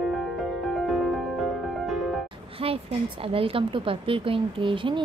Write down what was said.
Hi friends, welcome to Purple Queen Creation.